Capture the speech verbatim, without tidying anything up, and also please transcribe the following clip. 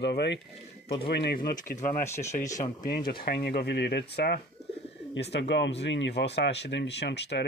Podwójnej wnuczki dwanaście sześćdziesiąt pięć od Heiniego Willy Rytza. Jest to gołąb z linii Wosa siedemdziesiąt cztery.